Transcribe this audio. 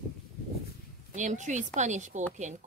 Name 3 Spanish spoken.